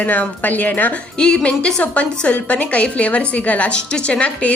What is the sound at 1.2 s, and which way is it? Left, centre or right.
A woman's voice, centre.